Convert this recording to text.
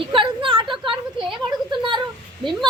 ఇక్కడ ఉన్న ఆటో కార్మికులు ఏం అడుగుతున్నారు? మిమ్మల్ని.